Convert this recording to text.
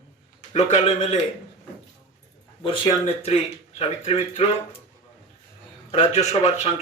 Local MLA বর্ষিয়ান নেত্রী সাবিত্রী মিত্র, রাজ্যসভার সাংসদ।